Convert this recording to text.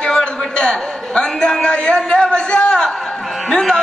ಹೊಡೆದ್ ಬಿಟ್ಟೆ. ಅಂದಂಗ ಎಲ್ಲೇ ಬಸ ನಿಂದ.